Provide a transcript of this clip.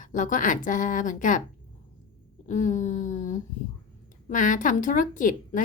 เราก็อาจจะเหมือนกับ มาทำธุรกิจนะ